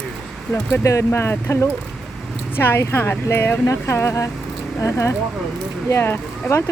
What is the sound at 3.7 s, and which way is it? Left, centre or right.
Speech, left.